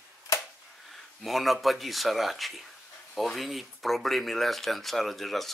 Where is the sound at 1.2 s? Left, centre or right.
Centre.